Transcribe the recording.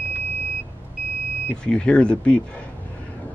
If you hear the beep.